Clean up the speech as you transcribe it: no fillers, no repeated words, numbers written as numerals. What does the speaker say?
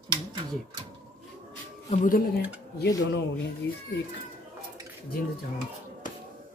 ये अब उधर लगाएं, ये दोनों हो गए जी एक जिंद जान।